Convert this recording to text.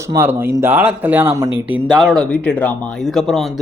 இருந்தோம். இந்த ஆளை கல்யாணம் பண்ணிக்கிட்டு இந்த ஆளோட வீட்டு ட்ராமா, இதுக்கப்புறம் வந்து.